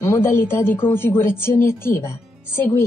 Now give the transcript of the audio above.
Modalità di configurazione attiva. Segui.